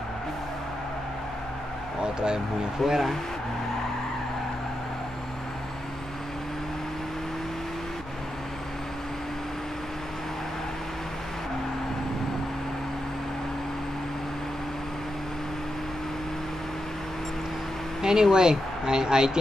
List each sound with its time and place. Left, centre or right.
2.0 s speech: right
2.8 s speech: centre
18.0 s speech: right